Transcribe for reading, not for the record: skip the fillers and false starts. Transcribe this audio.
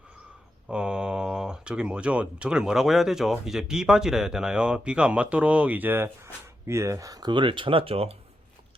저게 뭐죠? 저걸 뭐라고 해야 되죠? 이제 비바지라 해야 되나요? 비가 안 맞도록 이제 위에 그거를 쳐놨죠.